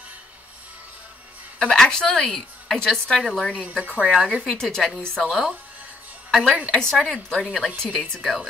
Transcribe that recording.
I just started learning the choreography to Jennie's solo. I started learning it like 2 days ago.